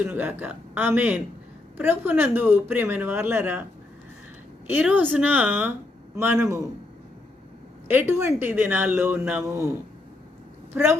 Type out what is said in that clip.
గాక. ఆమేన్. ప్రభునందు ప్రియమైన వార్లారా, ఈ రోజున మనము ఎటువంటి దినాల్లో ఉన్నాము? ప్రభు.